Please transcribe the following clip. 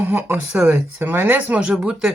Оселедця. Майонез може бути.